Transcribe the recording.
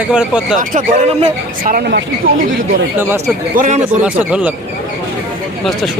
একেবারে পদ্মা। মাছটা ধরেন আপনি, সারানো মাছটা একটু অন্যদিকে ধরেন। না, মাছটা ধরেন, আমরা ধরেন। মাছটা ধরলাম, মাছটা।